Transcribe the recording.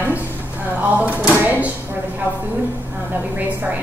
All the forage or the cow food that we raise for our